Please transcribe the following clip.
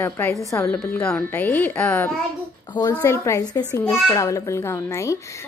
Prices అవైలబుల్గా ఉంటాయి. Wholesale ప్రైస్కి సింగిల్స్ కూడా అవైలబుల్గా ఉన్నాయి.